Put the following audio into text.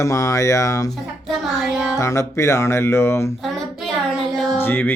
ശക്തമായ തണുപ്പിലാണല്ലോ തണുപ്പിലാണല്ലോ.